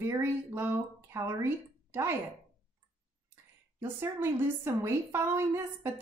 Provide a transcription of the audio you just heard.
Very low calorie diet. You'll certainly lose some weight following this, but